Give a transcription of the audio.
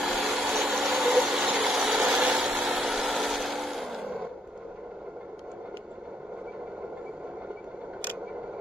(no speech)